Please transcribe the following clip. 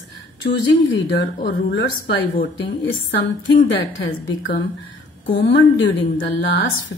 Choosing leader or rulers by voting is something that has become common during the last